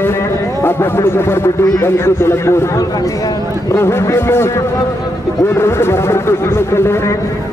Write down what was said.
आपस में जबर BTMC Tilakpur दोनों टीम गोल रहित बराबर की स्थिति में खेल रहे हैं।